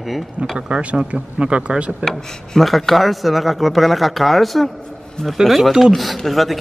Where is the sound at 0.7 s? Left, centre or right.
Right.